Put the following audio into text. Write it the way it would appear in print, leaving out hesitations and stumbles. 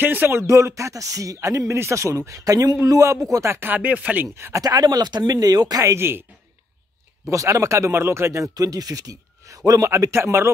Kenseŋolu doolu taata sii, aniŋ ministersolu, ka ɲiŋ luwaa bukoo taa ka a bee faliŋ. Ate Adama lafita miŋ ne ye wo ke a ye jee. Because Adama ko a be maraloo ke la jaŋ 2050. Wo le mu a be maraloo.